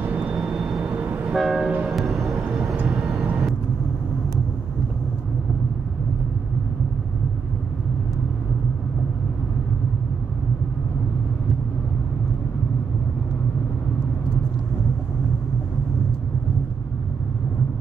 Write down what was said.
(no speech)